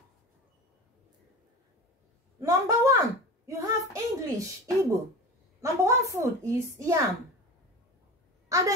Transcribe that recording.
Number one, you have English, Igbo. Number one food is yam. And